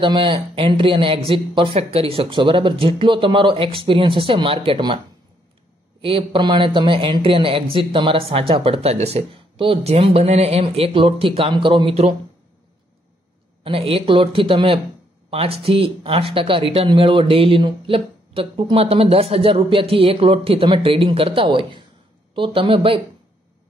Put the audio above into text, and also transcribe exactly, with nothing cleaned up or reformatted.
તમે એન્ટ્રી અને exit perfect કરી શકશો, બરાબર? જેટલો તમારો એક્સપિરિયન્સ હશે માર્કેટમાં એ પ્રમાણે તમે એન્ટ્રી અને એક્ઝિટ તમારા સાચા પડતા જશે. તો જેમ બને ને એમ એક લોટથી કામ કરો મિત્રો, અને એક લોટથી તમે પાંચથી આઠ ટકા રિટર્ન મેળવો ડેઇલીનું. એટલે ટૂંકમાં તમે દસ હજાર રૂપિયાથી એક લોટથી તમે ટ્રેડિંગ કરતા હોય તો તમે ભાઈ.